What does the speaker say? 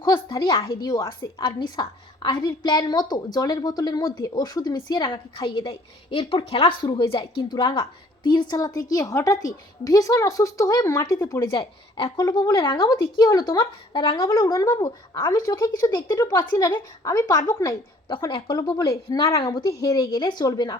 মুখোশধারী আহিরিও আসে আর নিশা আহিরির প্ল্যান মতো জলের বোতলের মধ্যে ওষুধ মিশিয়ে রাঙাকে খাইয়ে দেয়। এরপর খেলা শুরু হয়ে যায়, কিন্তু রাঙা তীর চালাতে গিয়ে হঠাৎই ভীষণ অসুস্থ হয়ে মাটিতে পড়ে যায়। একলব্য বলে, রাঙাবতী কি হলো তোমার? রাঙা বলে, উড়নবাবু আমি চোখে কিছু দেখতে তো পাচ্ছি না রে, আমি পারবো নাই। তখন একলব্য বলে, না রাঙাবতী, হেরে গেলে চলবে না।